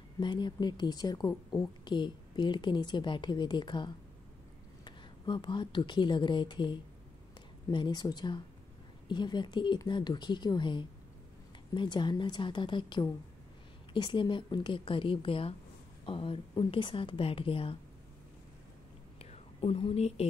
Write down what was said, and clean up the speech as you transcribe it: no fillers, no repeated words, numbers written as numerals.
मैंने अपने टीचर को ओक के पेड़ के नीचे बैठे हुए देखा। वह बहुत दुखी लग रहे थे। मैंने सोचा, यह व्यक्ति इतना दुखी क्यों है? मैं जानना चाहता था क्यों, इसलिए मैं उनके करीब गया और उनके साथ बैठ गया। उन्होंने एक।